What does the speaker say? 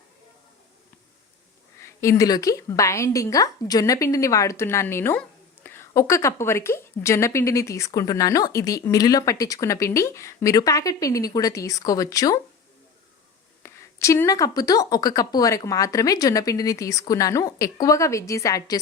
ఇందులోకి బైండింగ్గా జొన్న పిండిని వాడుతున్నాను నేను. ఒక కప్పు వరకు జొన్న పిండిని తీసుకుంటున్నాను. ఇది మిల్లులో పట్టించుకున్న పిండి, మీరు ప్యాకెట్ పిండిని కూడా తీసుకోవచ్చు. చిన్న కప్పుతో ఒక కప్పు వరకు మాత్రమే జొన్న పిండిని తీసుకున్నాను. ఎక్కువగా వెజ్జీస్ యాడ్.